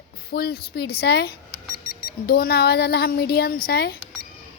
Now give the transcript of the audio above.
फुल स्पीडचा आहे, दोन आवाज आला, हा मीडियमचा आहे.